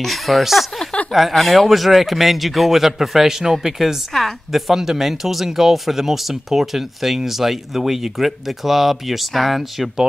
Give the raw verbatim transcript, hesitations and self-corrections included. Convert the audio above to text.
First. and, and I always recommend you go with a professional because ค่ะ the fundamentals in golf are the most important things, like the way you grip the club, your stance, your body.